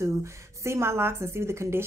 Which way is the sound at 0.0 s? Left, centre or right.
Right.